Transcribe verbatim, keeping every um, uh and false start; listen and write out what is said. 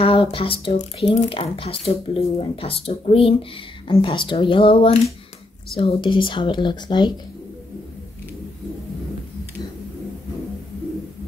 Have a pastel pink and pastel blue and pastel green and pastel yellow one. So this is how it looks like.